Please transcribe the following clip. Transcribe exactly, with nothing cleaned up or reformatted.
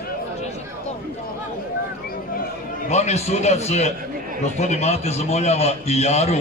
Glavni sudac, gospodin Mate, zamoljava i Jaru.